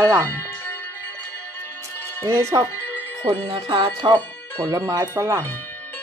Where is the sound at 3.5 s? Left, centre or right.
Right.